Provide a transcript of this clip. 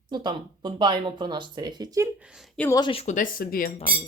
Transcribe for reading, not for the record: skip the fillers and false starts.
Ну там подбаємо про наш цей фітіль і ложечку десь собі там.